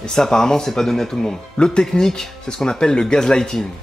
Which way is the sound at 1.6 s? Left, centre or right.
Left.